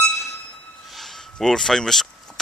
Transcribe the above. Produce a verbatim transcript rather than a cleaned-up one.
World famous.